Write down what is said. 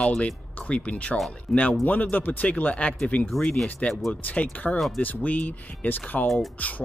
Call it Creeping Charlie. Now, one of the particular active ingredients that will take care of this weed is called